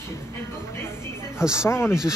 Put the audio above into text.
Hassan is just